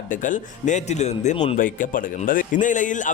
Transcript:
நேற்றிலிருந்து முன்வைக்கப்படுகின்றது. இந்த நிலையில்